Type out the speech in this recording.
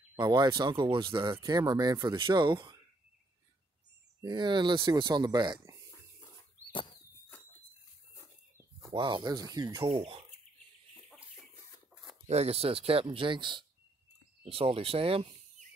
My wife's uncle was the cameraman for the show. And let's see what's on the back. Wow, there's a huge hole. Yeah, it says Captain Jinks and Salty Sam.